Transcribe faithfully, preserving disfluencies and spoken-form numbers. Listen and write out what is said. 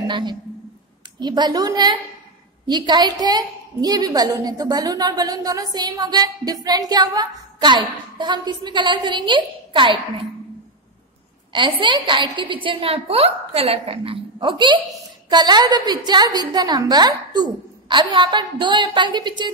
करना है। ये बलून है, ये काइट है, ये भी बलून है, तो बलून और बलून दोनों सेम हो गए। डिफरेंट क्या हुआ? काइट। तो हम किस में कलर करेंगे? काइट में। ऐसे काइट के पिक्चर में आपको कलर करना है। Okay, colour the picture with the number two. अब यहाँ पर दो एप्पल की पिक्चर।